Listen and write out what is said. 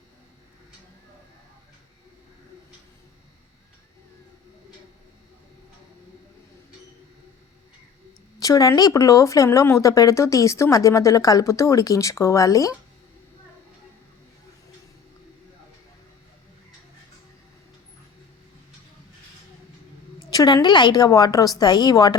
చూడండి, ఇప్పుడు లో ఫ్లేమ్లో మూత పెడుతూ తీస్తూ మధ్య మధ్యలో కలుపుతూ ఉడికించుకోవాలి. చూడండి, లైట్గా వాటర్ వస్తాయి. ఈ వాటర్